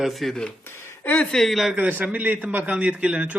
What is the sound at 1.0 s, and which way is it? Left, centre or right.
Speech, left.